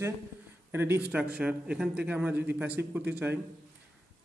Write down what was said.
এটা deep structure. এখান থেকে আমরা যদি প্যাসিভ করতে চাই।